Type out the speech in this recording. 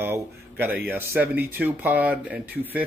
Got a 72 pod and 250.